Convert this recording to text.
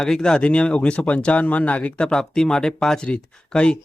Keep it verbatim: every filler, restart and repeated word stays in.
નાગરિકતા અધિનિયમ ઓગણીસો પંચાવનમાં નાગરિકતા પ્રાપ્તિ માટે પાંચ રીત કઈ?